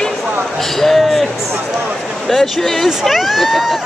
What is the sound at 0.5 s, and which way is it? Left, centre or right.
Speech, centre.